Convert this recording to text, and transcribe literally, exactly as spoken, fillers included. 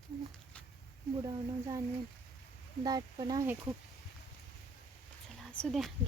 बुडावणं जाणवेल, दाट पण आहे खूप. चला, असू द्या.